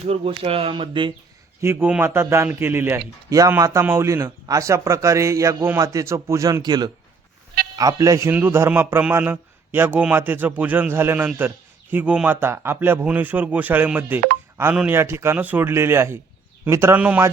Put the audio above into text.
गोशाळामध्ये ही गोमाता दान केलेली आहे. या माता माऊलीनं अशा प्रकारे या गोमातेचं पूजन केलं. आपल्या हिंदू धर्माप्रमाणे या गोमातेचं पूजन झाल्यानंतर ही गोमाता आपल्या भुवनेश्वर गोशाळेमध्ये आणून या ठिकाणी सोडलेली आहे. मित्रांनो, माझी.